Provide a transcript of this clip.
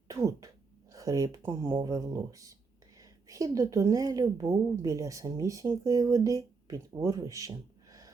Тут, хрипко мовив лось. Вхід до тунелю був біля самісінької води під урвищем.